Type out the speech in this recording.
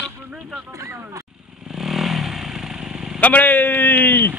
頑張れー。